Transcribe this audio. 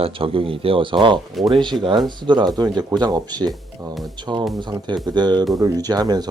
적용이 되어서 오랜 시간 쓰더라도 이제 고장 없이 처음 상태 그대로를 유지하면서.